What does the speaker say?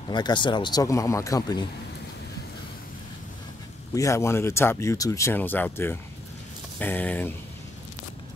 And like I said, I was talking about my company. We had one of the top YouTube channels out there, and